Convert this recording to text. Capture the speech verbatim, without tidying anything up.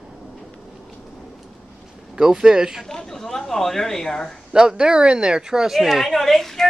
Go fish. I thought there was a lot. Oh, there they are. No, they're in there, trust me. yeah, I know. They, they're